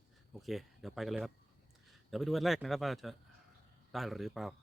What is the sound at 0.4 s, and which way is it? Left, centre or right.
A man's voice, centre.